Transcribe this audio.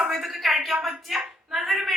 സമയത്തൊക്കെ കഴിക്കാൻ പറ്റിയ നല്ലൊരു.